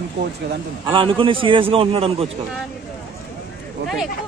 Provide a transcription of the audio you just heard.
అనుకోవచ్చు కదా అంటున్నా. అలా అనుకుని సీరియస్ గా ఉంటున్నాడు అనుకోవచ్చు కదా. ఓకే.